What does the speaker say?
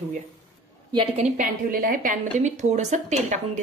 घेऊया. या ठिकाणी पॅन ठेवलेला आहे. पॅनमध्ये मी थोडंसं तेल टाकून घेतलं.